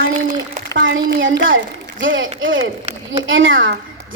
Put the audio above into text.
પાણીની અંદર જે એના.